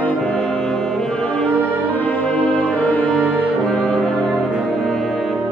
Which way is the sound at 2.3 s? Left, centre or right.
Left.